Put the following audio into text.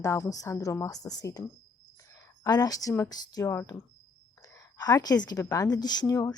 Down sendromu hastasıydım? Araştırmak istiyordum. Herkes gibi ben de düşünüyor.